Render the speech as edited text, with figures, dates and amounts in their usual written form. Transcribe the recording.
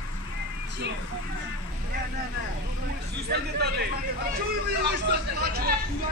Ne, ne, ne. Zůstaňte tady! A čo vy mi můžete tlačovat?